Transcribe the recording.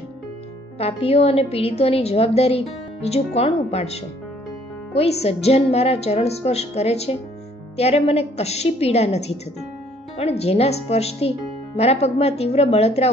પાપીઓ અને પીડિતોની જવાબદારી બીજું કોણ ઉપાડશે? કોઈ સજ્જન મારા ચરણ સ્પર્શ કરે છે ત્યારે મને કશી પીડા નથી થતી, પણ જેના સ્પર્શથી મારા પગમાં તીવ્ર બળતરા